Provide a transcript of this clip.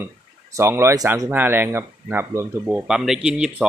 235 แรงครับนะครับรวมเทอร์โบปั๊มไดกิน